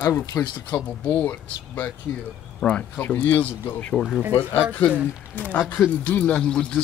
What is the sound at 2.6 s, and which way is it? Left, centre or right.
Speech, centre.